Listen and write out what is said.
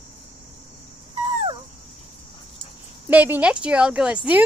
Maybe next year I'll go as Zoom.